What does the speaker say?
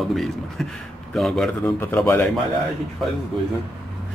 Do mês, mano. Então agora tá dando pra trabalhar e malhar, a gente faz os dois, né?